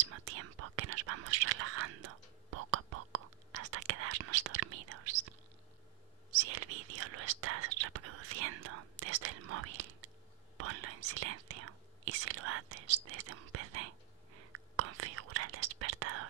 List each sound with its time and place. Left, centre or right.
0.1 s whispering: right
6.5 s whispering: right
13.1 s speech: right
14.8 s whispering: right